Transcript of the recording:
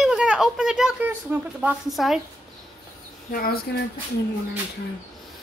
We're going to open the Dockers. We're going to put the box inside. No, I was going to put them in one at a time.